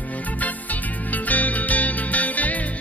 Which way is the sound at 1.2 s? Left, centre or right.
Left.